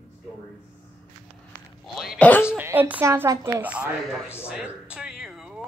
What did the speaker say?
It sounds like this. I present to you.